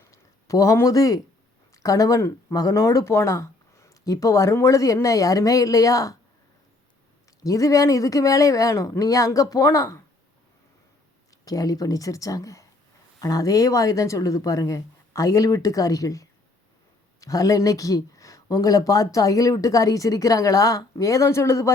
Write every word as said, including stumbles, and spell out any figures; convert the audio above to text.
போகும்போது கணவன் மகனோடு போனான், இப்போ வரும்பொழுது என்ன யாருமே இல்லையா? இது வேணும், இதுக்கு மேலே வேணும், நீ ஏன் அங்கே போனா? கேலி பண்ணி சிரிச்சாங்க. ஆனால் அதே வாய் தான் சொல்லுது பாருங்க, அயல் வீட்டுக்காரிகள். அதில் இன்னைக்கு உங்களை பார்த்து அயல் வீட்டுக்காரி சிரிக்கிறாங்களா? வேதம் சொல்லுது.